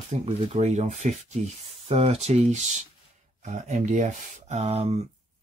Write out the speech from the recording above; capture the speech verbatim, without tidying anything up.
I think we've agreed on fifty thirties, uh, M D F. Um,